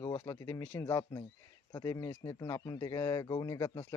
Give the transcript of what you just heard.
गहू असला तिथे मशीन जात नाही, तर ते मशीनीतून आपण ते काय गहू निघत नसल्या.